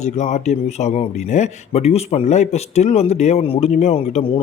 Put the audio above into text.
RTM use ஆகும் அப்படின்னு. But use பண்ணல. இப்போ ஸ்டில் வந்து டே 1 முடிஞ்சுமே அவங்ககிட்ட 3.